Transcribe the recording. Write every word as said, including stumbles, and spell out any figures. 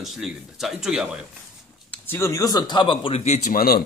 실력이 됩니다. 자, 이쪽에 와봐요. 지금 이것은 타박골이 되어 있지만은.